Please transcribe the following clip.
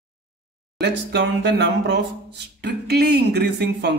Let's count the number of strictly increasing functions.